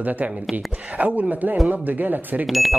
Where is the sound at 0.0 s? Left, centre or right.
Right.